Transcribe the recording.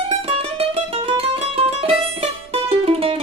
(no speech)